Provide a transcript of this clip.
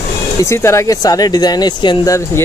इसी तरह के सारे डिज़ाइन है इसके अंदर। ये।